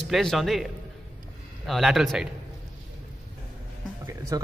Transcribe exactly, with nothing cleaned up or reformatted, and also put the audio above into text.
Placed on the uh, lateral side. Okay, so.